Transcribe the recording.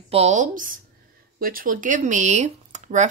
Bulbs, which will give me